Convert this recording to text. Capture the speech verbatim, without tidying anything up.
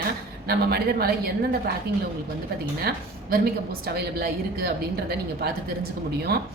நம்ம மனிதர் மலை எந்தெந்த பேக்கிங்கில் உங்களுக்கு வந்து பார்த்தீங்கன்னா வெர்மி கம்போஸ்ட் அவைலபிளாக இருக்குது அப்படின்றத நீங்கள் பார்த்து தெரிஞ்சுக்க முடியும்.